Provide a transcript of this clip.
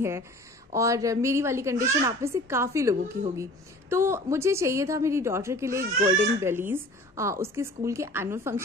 है और मेरी वाली कंडीशन आप में से काफ़ी लोगों की होगी। तो मुझे चाहिए था मेरी डॉटर के लिए गोल्डन बेलीज उसके स्कूल के एनुअल फंक्शन।